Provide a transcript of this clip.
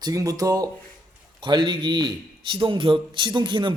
지금부터 관리기 시동 키는.